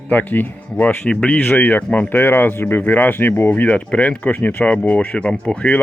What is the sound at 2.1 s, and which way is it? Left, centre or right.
Speech, left.